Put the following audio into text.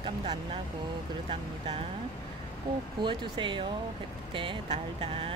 식감도 안 나고 그러답니다. 꼭 구워주세요. 햇빛에 달달.